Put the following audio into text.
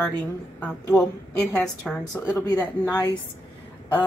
Well, it has turned, so it'll be that nice